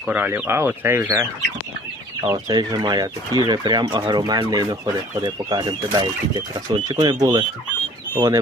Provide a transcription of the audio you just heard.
Коралів. А оцей вже має такий вже прям огроменний. Ну ходи, ходи, покажемо тебе, який ти красунчик. Вони були.